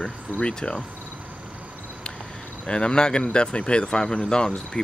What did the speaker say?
For retail. And I'm not gonna definitely pay the $500. The people.